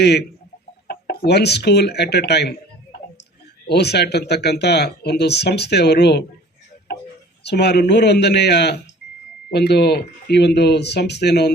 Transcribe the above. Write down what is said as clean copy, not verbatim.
One School at a Time, OSAT ಅಂತಕ್ಕಂಥ ಒಂದು ಸಂಸ್ಥೆಯವರು ಸುಮಾರು 101ನೆಯ ಒಂದು ಈ ಒಂದು ಸಂಸ್ಥೆಯನ್ನು.